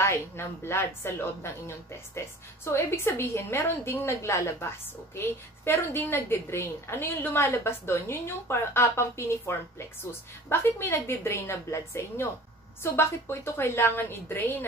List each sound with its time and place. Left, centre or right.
0.0 s a woman's voice: left